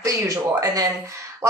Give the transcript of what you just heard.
The usual. And then